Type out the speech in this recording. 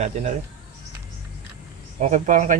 Natin na rin. Okay pa ang kanya.